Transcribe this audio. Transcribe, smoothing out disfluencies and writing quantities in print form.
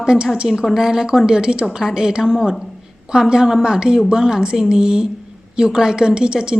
เป็นชาวจีนคนแรกและคนเดียวที่จบคลาส A ทั้งหมด ความยากลำบากที่อยู่เบื้องหลังสิ่งนี้ อยู่ไกลเกินที่จะจิน